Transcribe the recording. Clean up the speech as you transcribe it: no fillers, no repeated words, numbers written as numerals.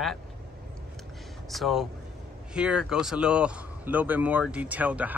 So here goes a little bit more detailed to